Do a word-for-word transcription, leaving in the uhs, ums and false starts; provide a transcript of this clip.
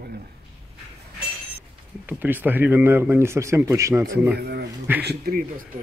Тут триста гривен, наверное, не совсем точная цена. Не, наверное, тысячи три это сто.